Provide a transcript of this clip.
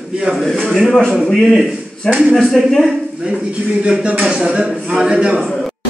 Bir hafta. Yeni başladı, bu yeni. Sen meslekte? Ben 2004'te başladım, hala devam.